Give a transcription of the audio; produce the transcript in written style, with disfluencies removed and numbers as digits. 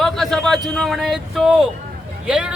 ಲೋಕಸಭಾ ಚುನಾವಣೆ ಇತ್ತು. 2.